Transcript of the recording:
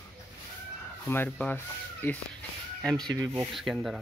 हमारे पास इस MCB box के अंदर।